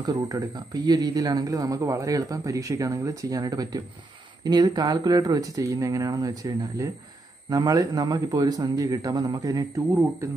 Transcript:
Root എടുക്കാം. അപ്പോൾ ഈ ഒരു രീതിയിലാണെങ്കിൽ നമുക്ക് വളരെ എളുപ്പം പരീക്ഷയ്ക്കാണെങ്കിൽ ചെയ്യാനായിട്ട് പറ്റും. ഇനി ഇത് കാൽക്കുലേറ്റർ വെച്ച് ചെയ്യുന്നത് എങ്ങനെയാണെന്ന് വെച്ച് കഴിഞ്ഞാൽ, നമുക്കിപ്പോൾ ഒരു സംഖ്യ കിട്ടുമ്പോൾ നമുക്കതിനെ 2 റൂട്ടിൽ